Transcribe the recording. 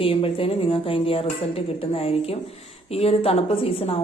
ചെയ്യുമ്പോഴത്തേനും നിങ്ങൾക്ക് അതിന്റെ ആ റിസൾട്ട് കിട്ടുന്നതായിരിക്കും. ഈ ഒരു തണുപ്പ് സീസൺ.